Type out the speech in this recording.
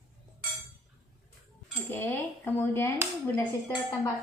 Oke, kemudian Bunda Sister tambahkan.